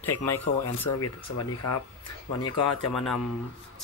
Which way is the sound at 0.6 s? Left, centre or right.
Left.